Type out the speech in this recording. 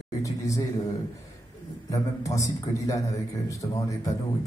Utiliser le même principe que Dylan avec justement les panneaux.